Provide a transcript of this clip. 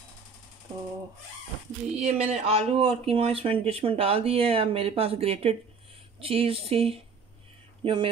तो जी ये मैंने आलू और कीमा इसमें डिश में डाल दिया है। अब मेरे पास ग्रेटेड चीज़ थी जो मैं।